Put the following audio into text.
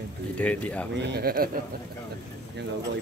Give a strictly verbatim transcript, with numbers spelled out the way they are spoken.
Ide di apa? Yang.